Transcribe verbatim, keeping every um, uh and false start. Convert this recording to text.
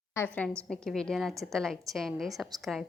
Hi friends, మీకు ఈ video నచ్చితే లైక్ చేయండి, సబ్స్క్రైబ్.